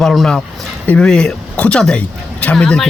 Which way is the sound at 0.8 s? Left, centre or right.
Centre.